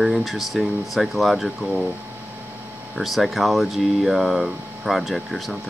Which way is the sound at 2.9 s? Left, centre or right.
Centre.